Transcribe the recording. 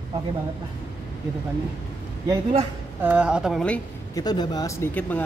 Oke banget lah gitu kan ya. Ya itulah Auto Family, kita udah bahas sedikit mengenai.